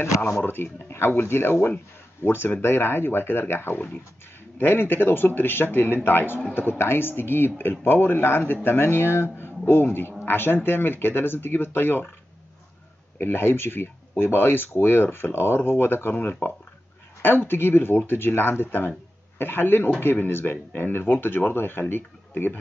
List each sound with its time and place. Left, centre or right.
0.3 s speech: left
13.2 s speech: left
16.2 s speech: left